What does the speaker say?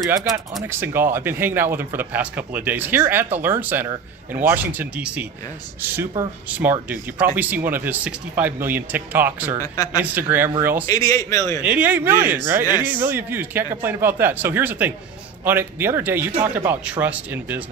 I've got Anik Singal. I've been hanging out with him for the past couple of days here at the Learn Center in Washington, D.C. Yes. Super smart dude. You've probably seen one of his 65 million TikToks or Instagram reels. 88 million. 88 million, right? Yes. 88 million views. Can't complain about that. So here's the thing. Anik, the other day you talked about trust in business.